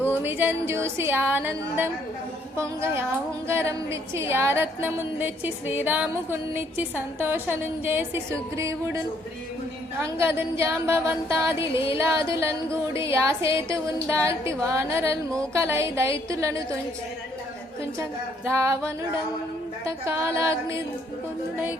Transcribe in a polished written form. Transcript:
భూమిజంజూసి ఆనందం పొంగయా ఉంగరం బిచ్చి యారత్నముందెచ్చి శ్రీరాముకున్నిచ్చి సంతోషనుంజేసి సుగ్రీవుడు అంగదున్ జాంబవంతాది లీలాదులన్గూడి యాసేతువుందాటి వానరల్ మూకలై దైతులను తుంచ రావణుడంత కాలాగ్ని.